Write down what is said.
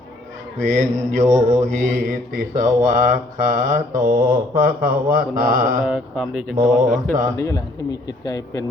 Viññūhīti. Svākkhāto bhagavatā คุณความดีจะเกิดขึ้นวันนี้แหละ ที่มีจิตใจเป็น